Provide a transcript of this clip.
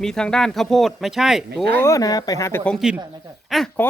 มีทางด้านข้าวโพดไม่ใช่ ไม่ใช่ โอ้นะฮะไปหาแต่ของกิน ไม่ใช่ อ่ะขอ